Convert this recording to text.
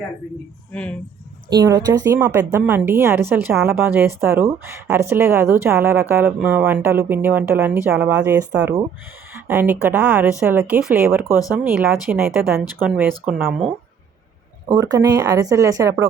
ఈవిడ వచ్చేసి మా పెద్దమ్మ అండి. అరిసెలు చాలా బాగా చేస్తారు. అరిసెలే కాదు, చాలా రకాల వంటలు, పిండి వంటలు అన్నీ చాలా బాగా చేస్తారు. అండ్ ఇక్కడ అరిసెలకి ఫ్లేవర్ కోసం ఇలాచీని అయితే దంచుకొని వేసుకున్నాము. ఊరికనే అరిసెలు చేసేటప్పుడు.